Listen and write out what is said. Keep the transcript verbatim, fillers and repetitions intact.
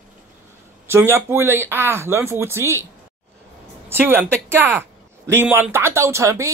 仲有貝利亞兩父子、超人迪迦連環打鬥場面。